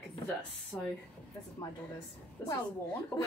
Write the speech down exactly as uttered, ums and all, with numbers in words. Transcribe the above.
This. So this is my daughter's well worn.